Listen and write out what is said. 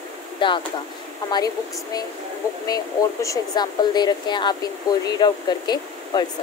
दा का। हमारी बुक में और कुछ एग्जाम्पल दे रखे हैं, आप इनको रीड आउट करके पढ़ सकते।